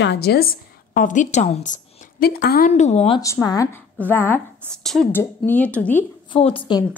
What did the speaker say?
Charges of the towns. Then armed watchmen were stood near to the fort's entrance.